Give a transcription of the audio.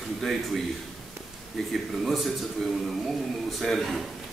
Людей Твоїх, які приносяться Твоєму невмовному милосердю.